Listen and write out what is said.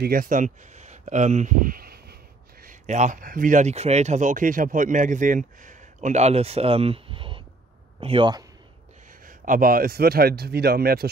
Wie gestern. Ja, wieder die Creator so, okay, ich habe heute mehr gesehen und alles. Ja. Aber es wird halt wieder mehr zur